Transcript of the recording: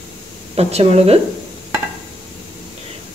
പച്ചമുളക്.